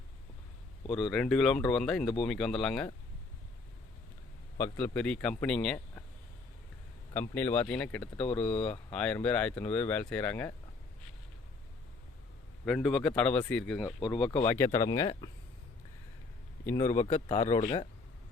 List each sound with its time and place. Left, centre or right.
0.9 s speech: centre
4.5 s speech: centre
7.1 s speech: centre
12.6 s speech: centre
16.6 s speech: centre
16.9 s speech: left